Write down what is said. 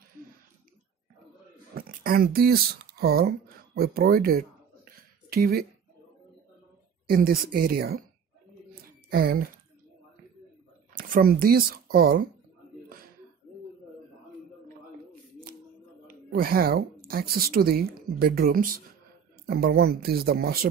And this hall we provided TV in this area, and from this hall we have access to the bedrooms. Number one, this is the master.